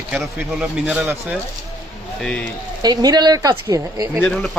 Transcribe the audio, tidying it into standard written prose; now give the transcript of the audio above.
ক্যারোফিট হলো মিনারেল আছে। এই এই মিনারেলের কাজ কি? মিনারেল হলো।